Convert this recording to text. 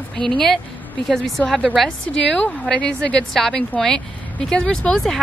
Painting it because we still have the rest to do, but I think this is a good stopping point because we're supposed to have